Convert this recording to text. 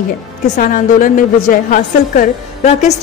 है। किसान आंदोलन में विजय हासिल कर राकेश।